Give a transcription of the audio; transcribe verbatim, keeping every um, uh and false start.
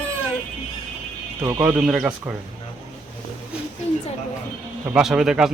তো কতদিন ধরে কাজ করেন? তিন চার বছর। তো বাসা বেঁধে কাজ।